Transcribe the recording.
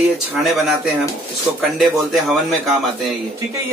ये छाणे बनाते हैं हम, इसको कंडे बोलते हैं, हवन में काम आते हैं ये। ठीक है।